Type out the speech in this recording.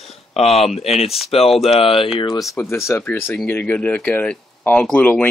And it's spelled, here, let's put this up here so you can get a good look at it. I'll include a link.